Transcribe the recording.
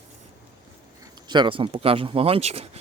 Ще раз вам покажу вагончик.